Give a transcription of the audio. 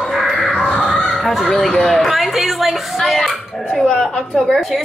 That's really good. Mine tastes like shit. To October. Cheers.